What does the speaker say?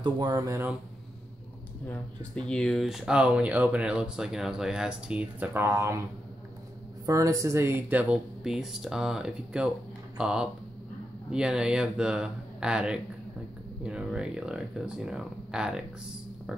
The worm in them. You know, just the huge. Oh, when you open it, it looks like, you know, it's like it has teeth. It's like, Furnace is a devil beast. If you go up, you know, you have the attic, like, you know, regular, because, you know, attics are